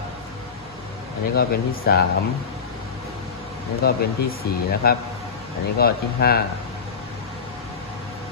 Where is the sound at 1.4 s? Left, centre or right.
Left.